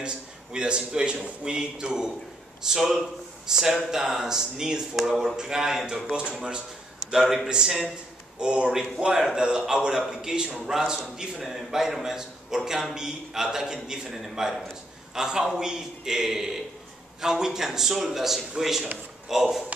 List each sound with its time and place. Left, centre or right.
0.0 s a man's voice: centre
7.1 s a man's voice: centre